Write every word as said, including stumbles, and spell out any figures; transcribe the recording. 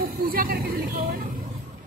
पूजा करके जो लिखा हुआ है ना।